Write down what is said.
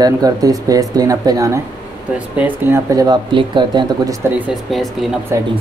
Done करते ही space cleanup पे जाना है। तो स्पेस क्लीनअप पे जब आप क्लिक करते हैं तो कुछ इस तरीके से space cleanup setting.